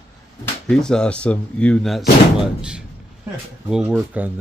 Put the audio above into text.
He's awesome. You not so much. We'll work on